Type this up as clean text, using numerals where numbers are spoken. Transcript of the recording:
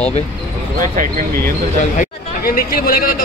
Excitement नहीं है तो चल भाई।